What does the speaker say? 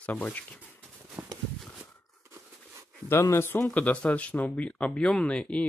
Собачки. Данная сумка достаточно объемная и